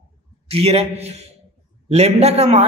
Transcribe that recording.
Clear है? Lambda का मान।